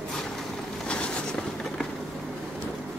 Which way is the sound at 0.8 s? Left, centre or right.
Centre.